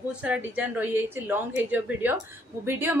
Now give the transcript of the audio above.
ବହୁତ ସାରା ଡିଜାଇନ ରହିଯାଇଛି, ଲଙ୍ଗ ହେଇଯିବ ଭିଡ଼ିଓ। ମୁଁ ଭିଡ଼ିଓ।